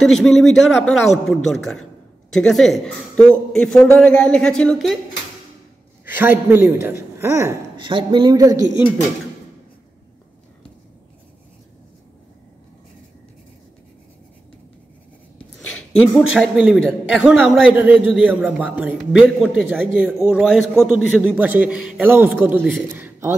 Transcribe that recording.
30 millimetre আপনার output দরকার, ঠিক আছে। তো এই ফোল্ডারের গায়ে লেখা ছিল কি 60 মিলিমিটার, হ্যাঁ 60 মিলিমিটার কি input, input 60 millimetre. এখন আমরা এটারে যদি আমরা মানে বের করতে চাই যে ও রয়েস কত দিছে, দুই পাশে অ্যালাউন্স কত দিছে, আমাদের।